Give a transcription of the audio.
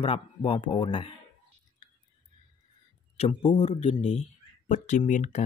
រាប់បងប្អូនណាស់។ ចំពោះរថយន្តនេះពិតជាមានការ